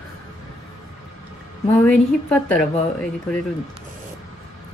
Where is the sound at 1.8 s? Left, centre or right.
Centre.